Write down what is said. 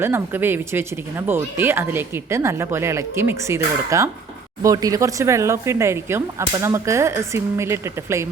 നമുക്ക് വേവിച്ച് വെച്ചിരിക്കുന്ന ബോട്ടി അതിലേക്കിട്ട് നല്ലപോലെ ഇളക്കി മിക്സ് ചെയ്ത് കൊടുക്കാം. ബോട്ടിയിൽ കുറച്ച് വെള്ളമൊക്കെ ഉണ്ടായിരിക്കും. അപ്പോൾ നമുക്ക് സിമ്മിലിട്ടിട്ട് ഫ്ലെയിം